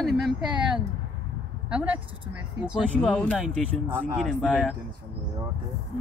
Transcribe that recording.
Nimempea yangu. Hakuna kitu tumeficha. Uko sure huna intentions zingine Sina mbaya? Intention yoyote.